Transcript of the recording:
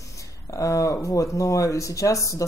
Вот, но сейчас